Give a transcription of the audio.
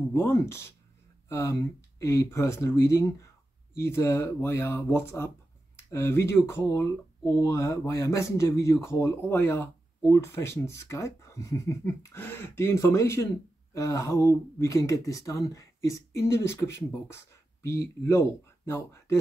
Want a personal reading, either via WhatsApp video call or via Messenger video call or via old-fashioned Skype, the information how we can get this done is in the description box below. Now,